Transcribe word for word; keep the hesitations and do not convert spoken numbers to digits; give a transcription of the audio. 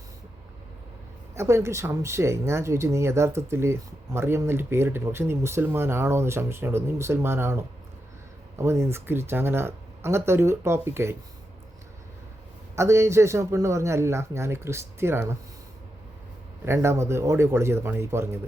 അപ്പോൾ എനിക്ക് സംശയമായി. ഞാൻ ചോദിച്ചു, നീ യഥാർത്ഥത്തിൽ മറിയം എന്നിട്ട് പേരിട്ടിട്ട് പക്ഷേ നീ മുസൽമാനാണോ എന്ന് സംശയമുണ്ടോ, നീ മുസൽമാനാണോ? അപ്പോൾ നീ നിസ്കരിച്ച അങ്ങനെ അങ്ങനത്തെ ഒരു ടോപ്പിക്കായി. അത് കഴിഞ്ഞ ശേഷം പെണ്ണ് പറഞ്ഞ, അല്ല, ഞാൻ ക്രിസ്ത്യനാണ്. രണ്ടാമത് ഓഡിയോ കോൾ ചെയ്തപ്പോഴാണ് ഈ പറഞ്ഞത്.